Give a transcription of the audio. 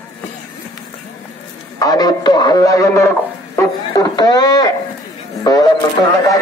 आणि तो हल्ला घेऊन उठतोय. डोळा मिटून नका.